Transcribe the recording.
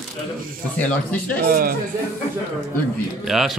Bisher läuft's nicht schlecht. Irgendwie. Ja, schon.